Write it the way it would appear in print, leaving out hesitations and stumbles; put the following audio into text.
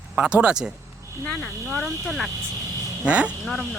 পাথর আছে? না না, নরম তো লাগছে। হ্যাঁ? নরম।